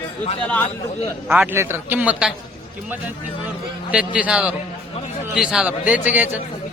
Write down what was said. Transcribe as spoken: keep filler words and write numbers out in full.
दूध त्याला आठ लिटर दूध आहे. आठ लिटर. किंमत काय? किंमत आहे तीस हजार रुपये. तेहतीस हजार रुपये, तीस हजार रुपये. द्यायचं घ्यायचं?